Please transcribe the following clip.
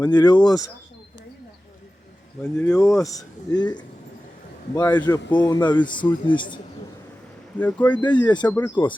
Моніліоз і майже повна відсутність якої де є абрикоси.